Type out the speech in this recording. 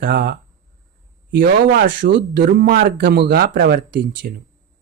యోవాషు దుర్మార్గముగా ప్రవర్తించెను.